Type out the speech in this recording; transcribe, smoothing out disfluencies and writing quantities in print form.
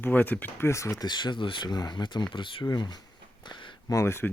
Забувайте підписуватись ще до сюди. Ми там працюємо. Мали сьогодні.